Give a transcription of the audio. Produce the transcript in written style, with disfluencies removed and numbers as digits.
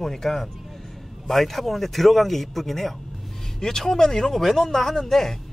보니까 많이 타보는데 들어간 게 이쁘긴 해요. 이게 처음에는 이런 거 왜 넣나 하는데.